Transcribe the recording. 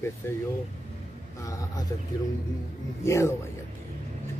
Empecé yo a sentir un miedo, vaya, que.